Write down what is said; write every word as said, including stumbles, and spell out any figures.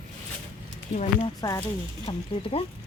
ఇవన్నీ ఒకసారి కంప్లీట్గా.